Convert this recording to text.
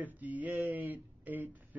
58, 8.